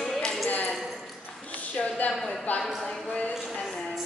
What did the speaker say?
And then showed them with body language, and then.